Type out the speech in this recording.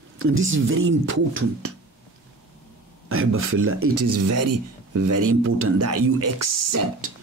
And this is very important. Ahibba fillah, it is very, very important that you accept.